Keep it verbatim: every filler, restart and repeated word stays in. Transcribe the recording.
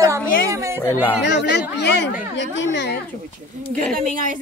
Me doblé el pie y aquí me ha hecho. Yo también a veces.